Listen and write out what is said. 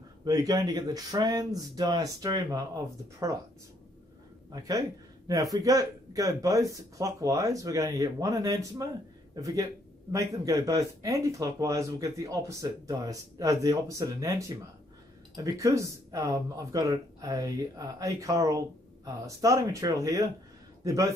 We're going to get the trans diastereomer of the product. Okay, now if we go both clockwise, we're going to get one enantiomer. If we make them go both anti-clockwise, we'll get the opposite enantiomer. And because I've got a achiral starting material here, they're both